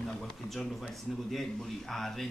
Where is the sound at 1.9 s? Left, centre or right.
Centre.